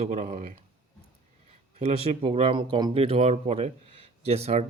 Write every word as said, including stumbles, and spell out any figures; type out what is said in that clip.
করা হবে। Fellowship programme complete হওয়ার পরে যে।